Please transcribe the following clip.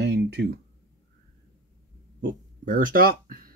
2. Oh, better stop.